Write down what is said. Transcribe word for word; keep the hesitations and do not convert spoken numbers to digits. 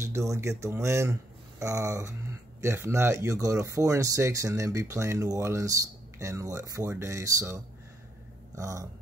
To do and get the win. Uh, if not, you'll go to four and six and then be playing New Orleans in what, four days. So, um,